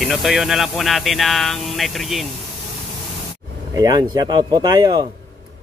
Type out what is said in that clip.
Tinutuyo na lang po natin ang nitrogen. Ayan, shout out po tayo.